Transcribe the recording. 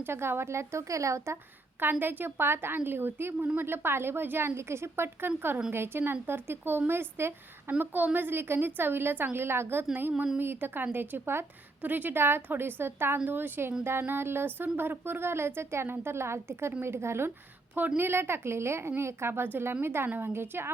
आमच्या गावातला तो केला होता. कांद्याची पात आणली होती, म्हणून म्हटलं पालेभाजी आणली कशी पटकन करून घ्यायची, नंतर ती कोमेजते आणि मग कोमेजली का नाही चवीला चांगली लागत नाही. म्हणून मी इथं कांद्याची पात, तुरीची डाळ, थोडीसं तांदूळ, शेंगदाणं, लसूण भरपूर घालायचं. त्यानंतर लाल तिखट मीठ घालून फोडणीला टाकलेले आणि एका बाजूला मी दाणं वांग्याची.